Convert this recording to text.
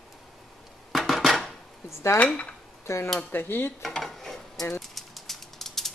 It's done. Turn off the heat and